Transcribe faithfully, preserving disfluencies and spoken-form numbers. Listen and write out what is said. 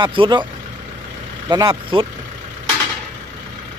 าบสุดแล้ว ระนาบสุด